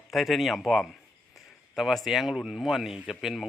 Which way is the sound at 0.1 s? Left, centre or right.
Centre.